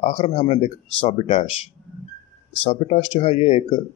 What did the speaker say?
आखिर में हमने देखा सबोटाज। सबोटाज जो है ये एक